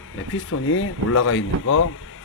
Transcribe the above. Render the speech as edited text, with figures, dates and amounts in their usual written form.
네, 피스톤이 올라가 있는 거.